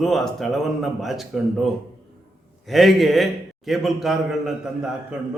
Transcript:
ಆ ಸ್ಥಳವನ್ನು ಬಾಚ್ಕೊಂಡು ಹೇಗೆ ಕೇಬಲ್ ಕಾರ್ಗಳನ್ನ ತಂದು ಹಾಕ್ಕೊಂಡು.